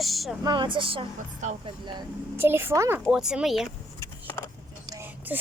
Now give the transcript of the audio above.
Що? Мама, це що? Подставка для Телефона? О, це моє. Що ти взяла? Це.